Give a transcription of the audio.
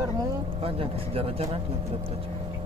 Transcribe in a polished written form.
Jangan kasih jarak-jarak, nanti dapat.